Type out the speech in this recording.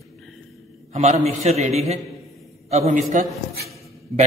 हमारा mixture ready है। अब हम इसका।